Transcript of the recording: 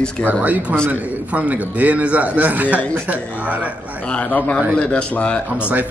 He's scared. Like, why you putting nigga business out there? He's scared. He's scared. All that, like, all right, I'm gonna let that slide. I'm safe.